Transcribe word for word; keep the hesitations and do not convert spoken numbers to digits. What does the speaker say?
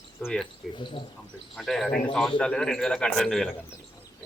Two years. Complete అంటే రెండు సంవత్సరాలు లేదా రెండు వేల గంటలు? రెండు వేల గంటలు.